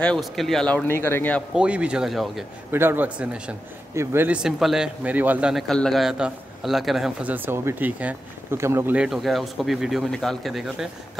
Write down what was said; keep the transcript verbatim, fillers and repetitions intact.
है उसके लिए अलाउड नहीं करेंगे। आप कोई भी जगह जाओगे विदाउट वैक्सीनेशन। ये वेरी सिंपल है। मेरी वालदा ने कल लगाया था, अल्लाह के रहम फजल से वो भी ठीक हैं, क्योंकि हम लोग लेट हो गया, उसको भी वीडियो में निकाल के देखते हैं।